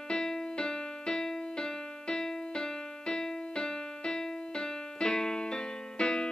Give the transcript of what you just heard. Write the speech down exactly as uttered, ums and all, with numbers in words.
(no speech)